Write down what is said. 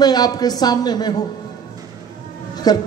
मैं आपके सामने में हूं। अगर।